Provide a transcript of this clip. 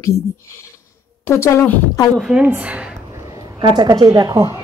দিই। তো চলো আর ফ্রেন্ডস, কাছাকাছি দেখো।